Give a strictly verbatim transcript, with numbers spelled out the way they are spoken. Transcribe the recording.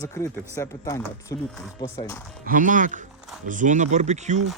Закрити все питання абсолютно з басейном. Гамак, зона барбекю.